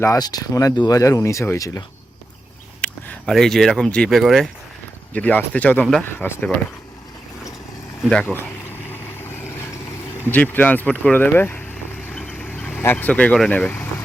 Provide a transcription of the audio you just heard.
Last মনে হয় 2019-এ হয়েছিল। আর এই যে এরকম জিপে করে যদি আসতে চাও তোমরা আসতে পারো। দেখো জিপ ট্রান্সপোর্ট করে দেবে, 100 কে করে নেবে।